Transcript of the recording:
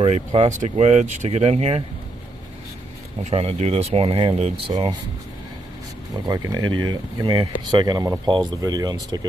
A plastic wedge to get in here. I'm trying to do this one-handed, so I look like an idiot. Give me a second, I'm gonna pause the video and stick it.